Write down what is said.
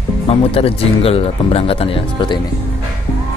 Memutar jingle pemberangkatan ya, seperti ini.